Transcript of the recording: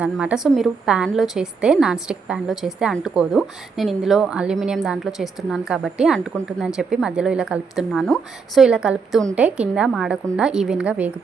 అనమాట. సో మీరు ప్యాన్లో చేస్తే, నాన్ స్టిక్ ప్యాన్లో చేస్తే అంటుకోదు. నేను ఇందులో అల్యూమినియం దాంట్లో చేస్తున్నాను కాబట్టి అంటుకుంటుందని చెప్పి మధ్యలో ఇలా కలుపుతున్నాను. సో ఇలా కలుపుతూ ఉంటే కింద మాడకుండా ఈవెన్గా వేగుతుంది.